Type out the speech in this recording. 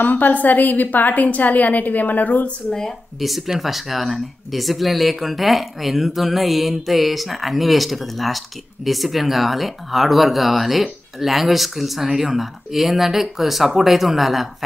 Compulsory ఇవి పాటించాలి అనేటివి ఏమైనా రూల్స్ ఉన్నాయా? డిసిప్లిన్ ఫస్ట్ కావాలని. డిసిప్లిన్ లేకుంటే ఎంత ఉన్నా ఎంత చేసినా అన్నీ వేస్ట్ అయిపోతుంది లాస్ట్కి. డిసిప్లిన్ కావాలి, హార్డ్ వర్క్ కావాలి, లాంగ్వేజ్ స్కిల్స్ అనేవి ఉండాలి. ఏంటంటే సపోర్ట్ అయితే ఉండాలి.